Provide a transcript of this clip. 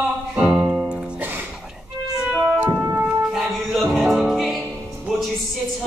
Can you look at a king? Would you sit?